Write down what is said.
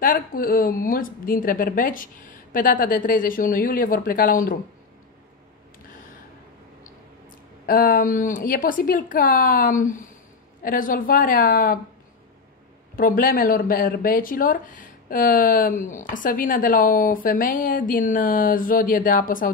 Dar mulți dintre berbeci, pe data de 31 iulie, vor pleca la un drum. E posibil ca rezolvarea problemelor berbecilor să vină de la o femeie din zodie de apă sau